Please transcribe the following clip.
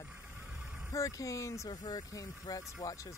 Hurricanes or hurricane threats watches.